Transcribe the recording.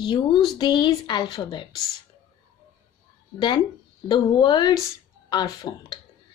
Use these alphabets, then the words are formed.